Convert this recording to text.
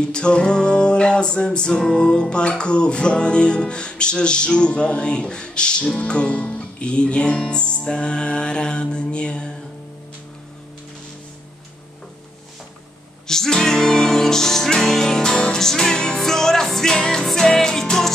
To razem z opakowaniem przeżuwaj szybko i niestarannie. Żryj, żryj, żryj coraz więcej, to